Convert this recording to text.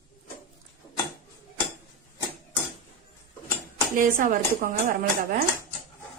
லேசாக வறுத்துக்கோங்க வரமிளகாவை.